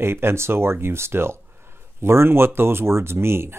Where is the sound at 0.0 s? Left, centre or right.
Right.